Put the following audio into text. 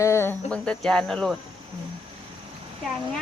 เบิ่งแต่จานเอาโลด จานง